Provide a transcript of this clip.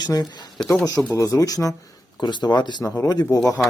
Для того, щоб було зручно користуватись на городі, бо вага.